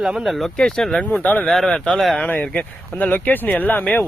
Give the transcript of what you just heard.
இல்லாமல் இந்த லொக்கேஷன் 2-3 தாள வேற வேற தாள ஆனா இருக்கு. அந்த லொக்கேஷன் எல்லாமே.